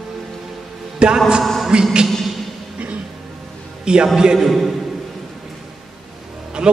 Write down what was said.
That week, he appeared. I'm not